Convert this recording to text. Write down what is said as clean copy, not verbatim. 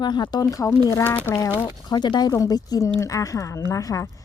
ว่าต้นเขามีรากแล้ว เขาจะได้ลงไปกินอาหารนะคะ